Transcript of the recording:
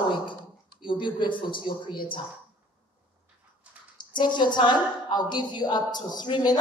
Week, you'll be grateful to your Creator. Take your time. I'll give you up to 3 minutes.